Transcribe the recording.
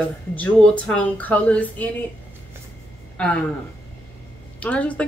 Jewel tone colors in it. And I just think